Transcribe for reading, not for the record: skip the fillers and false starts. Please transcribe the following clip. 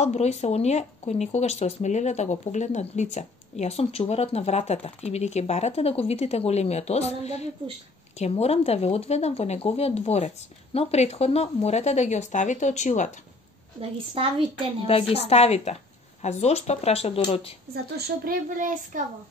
Број се оние кои некогаш се осмелиле да го погледнат в лице. Јас сум чуварот на вратата и бидејќи барате да го видите големиот Оз, Морам да ве пуштам. Ќе морам да ве одведам во неговиот дворец, но претходно морате да ги оставите очилата. Да ги ставите, не Да ги ставите. А зошто, праша Дороти. Затоа што преблескаво.